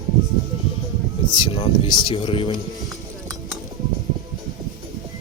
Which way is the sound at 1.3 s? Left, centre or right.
Centre.